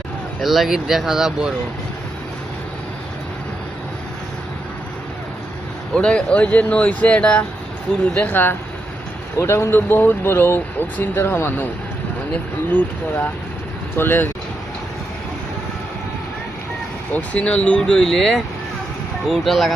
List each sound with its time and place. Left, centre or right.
0.4 s speech: centre
5.9 s speech: centre; by 14.3 s left
17.1 s speech: centre